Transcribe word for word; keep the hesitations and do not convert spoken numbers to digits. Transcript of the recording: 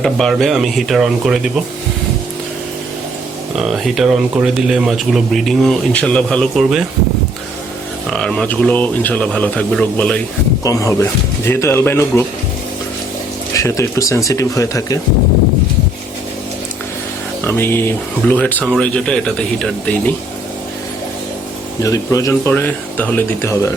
বাড়বে, আমি heater on করে দিব। হিটার অন করে দিলে মাছগুলো ব্রিডিংও ইনশাল্লাহ ভালো করবে, আর মাছগুলো ইনশাল্লাহ ভালো থাকবে, রোগবালাই কম হবে। যেহেতু অ্যালবাইনো গ্রুপ, সেহেতু একটু সেন্সিটিভ হয়ে থাকে। আমি blue head samurai যেটা, এটাতে হিটার দেইনি। যদি প্রয়োজন পড়ে তাহলে দিতে হবে।